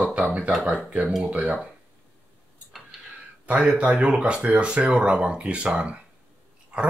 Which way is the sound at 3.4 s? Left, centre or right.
Right.